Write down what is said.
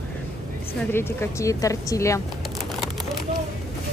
Смотрите, какие тортилья.